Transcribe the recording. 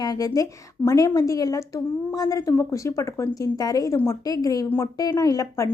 ಆಗುತ್ತೆ. ಮನೆ ಮಂದಿಗೆಲ್ಲ ತುಂಬ ಅಂದರೆ ತುಂಬ ಖುಷಿ ಪಟ್ಕೊಂಡು ತಿಂತಾರೆ. ಇದು ಮೊಟ್ಟೆ ಗ್ರೇವಿ, ಮೊಟ್ಟೆನ ಇಲ್ಲ.